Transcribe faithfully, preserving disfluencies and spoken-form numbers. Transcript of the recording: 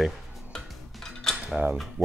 Um,